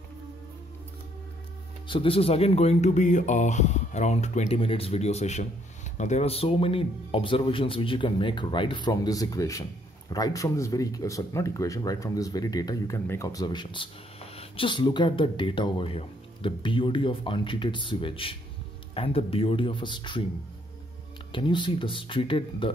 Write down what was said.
So this is again going to be around 20 minutes video session. Now there are so many observations which you can make right from this equation, right from this very, sorry, not equation, right from this very data you can make observations. Just look at the data over here, the BOD of untreated sewage and the BOD of a stream. Can you see the